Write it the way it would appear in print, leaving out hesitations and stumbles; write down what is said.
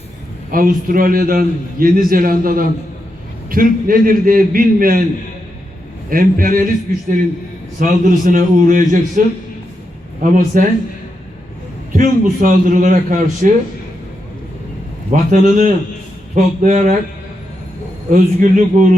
Avustralya'dan, Yeni Zelanda'dan, Türk nedir diye bilmeyen emperyalist güçlerin saldırısına uğrayacaksın. Ama sen tüm bu saldırılara karşı vatanını toplayarak özgürlük uğruna.